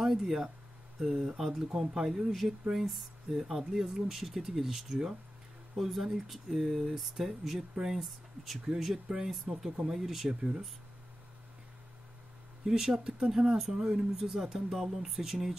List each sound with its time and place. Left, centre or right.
0.2 s speech: centre
12.6 s speech: centre